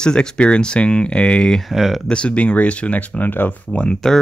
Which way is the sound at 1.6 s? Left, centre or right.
Centre.